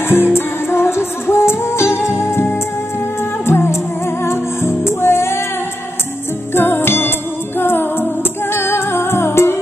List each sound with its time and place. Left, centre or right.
0.1 s music: left
6.5 s music: left